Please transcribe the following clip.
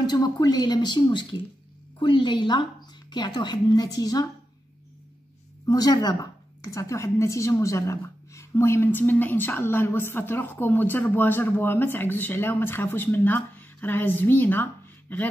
نتوما كل ليلة ماشي مشكل، كل ليلة كيعطي واحد النتيجة مجربه، كتعطي واحد النتيجة مجربه. المهم نتمنى ان شاء الله الوصفة تروقكم وتجربوها، جربوها ما تعكزوش عليها وما تخافوش منها، راها زوينة. غير.